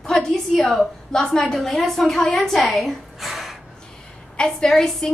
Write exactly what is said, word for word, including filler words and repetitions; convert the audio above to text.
Quadicio, las magdalenas son caliente. Es very.